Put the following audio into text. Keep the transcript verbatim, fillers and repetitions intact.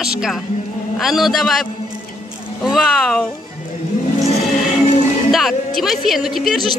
А ну давай. Вау. Так, Тимофей, ну теперь же.